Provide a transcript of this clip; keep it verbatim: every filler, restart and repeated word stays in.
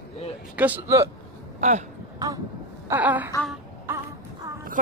Cause look, ah, ah, ah.